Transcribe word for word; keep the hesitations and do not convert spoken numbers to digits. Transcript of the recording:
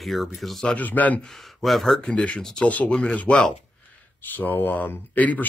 Here, because it's not just men who have heart conditions, it's also women as well. So um, eighty percent.